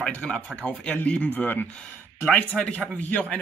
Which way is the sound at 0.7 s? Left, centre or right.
Left.